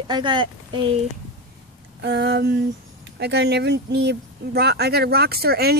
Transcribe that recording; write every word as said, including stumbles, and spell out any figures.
I got a, um, I got an Ebony, I got a Rockstar.